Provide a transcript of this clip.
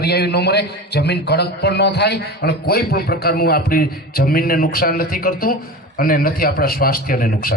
ન મરે, જમીન કડક પણ ન થાય અને કોઈ પણ પ્રકારનું આપણી જમીનને નુકસાન નથી કરતું અને નથી આપણા સ્વાસ્થ્યને નુકસાન.